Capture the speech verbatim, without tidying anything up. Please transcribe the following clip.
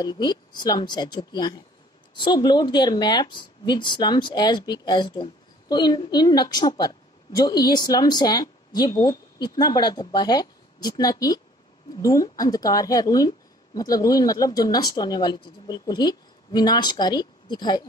भरी हुई स्लम्स है, झुग्गियां हैं। So blot their maps with slums as big as doom. तो इन इन नक्शों पर जो ये स्लम्स हैं, ये बहुत इतना बड़ा धब्बा है जितना कि डूम अंधकार है। रूइन मतलब रूइन मतलब जो नष्ट होने वाली चीजें, बिल्कुल ही विनाशकारी दिखाई।